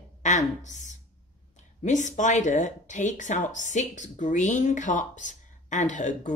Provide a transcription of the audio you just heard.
Ants. Miss Spider takes out 6 green cups and her